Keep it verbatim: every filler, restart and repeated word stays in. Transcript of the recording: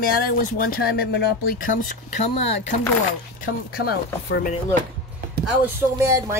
Mad I was one time at Monopoly. Come, come, uh, come go out. Come, come out for a minute. Look, I was so mad. My